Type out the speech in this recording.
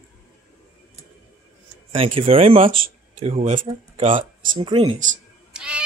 Thank you very much to whoever got some greenies.